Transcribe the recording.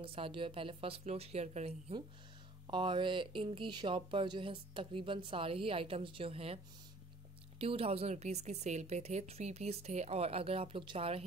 के साथ जो है पहले first floor share कर रही हूँ। और इनकी शॉप पर जो है तकरीबन सारे ही आइटम्स जो हैं 2000 रुपीज़ की सेल पे थे, 3 पीस थे। और अगर आप लोग चाह रहे